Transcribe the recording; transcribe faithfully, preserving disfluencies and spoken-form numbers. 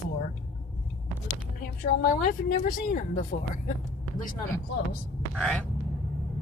Before. Lived in New Hampshire all my life and never seen them before. At least not up close. All right.